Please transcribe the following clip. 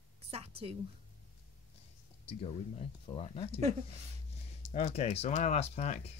Xatu. To go with my full art Natu. Okay, so my last pack.